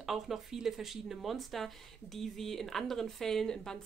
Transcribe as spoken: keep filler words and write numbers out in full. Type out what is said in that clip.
Auch noch viele verschiedene Monster, die sie in anderen Fällen in Band